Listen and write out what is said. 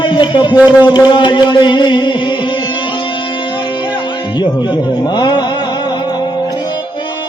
ટપોરો મરાય નહીં. યહો યહો માં.